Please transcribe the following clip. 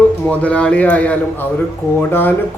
മുതലാളിയായാലും അവർ കോടാനു.